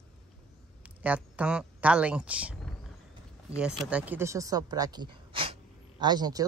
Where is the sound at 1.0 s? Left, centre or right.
Centre.